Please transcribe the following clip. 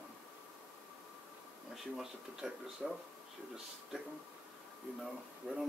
When she wants to protect herself, she'll just stick them, you know, right on.